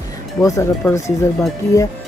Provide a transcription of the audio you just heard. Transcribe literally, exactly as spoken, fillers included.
बहुत सारा प्रोसीजर बाकी है।